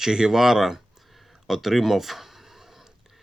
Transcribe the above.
Че Гевара отримав.